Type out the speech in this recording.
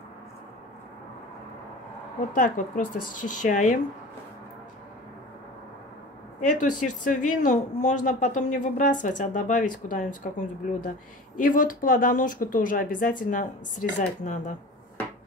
Вот так вот просто счищаем. Эту сердцевину можно потом не выбрасывать, а добавить куда-нибудь в какое-нибудь блюдо. И вот плодоножку тоже обязательно срезать надо.